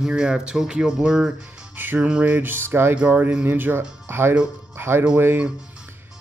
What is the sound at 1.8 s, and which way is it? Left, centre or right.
Music, right.